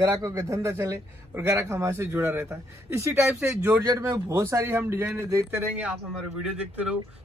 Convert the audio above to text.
ग्राहकों का धंधा चले और ग्राहक हमारे से जुड़ा रहता है। इसी टाइप से जॉर्जेट में बहुत सारी हम डिजाइनें देखते रहेंगे, आप हमारे वीडियो देखते रहो।